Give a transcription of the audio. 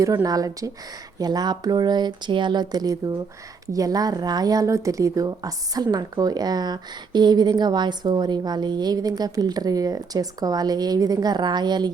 Knowledge. ఎలా upload చేయాలో తెలీదు, ఎలా రాయాలో తెలీదు. అస్సలు నాకు ఏ విధంగా వాయిస్ ఓవర్ ఇవ్వాలి, ఏ విధంగా ఫిల్టర్ చేసుకోవాలి, ఏ విధంగా రాయాలి.